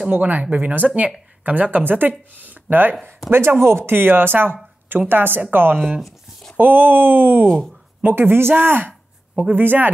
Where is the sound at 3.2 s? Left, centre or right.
Right.